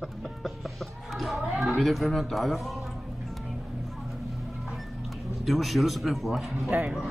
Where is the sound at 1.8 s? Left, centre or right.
Centre.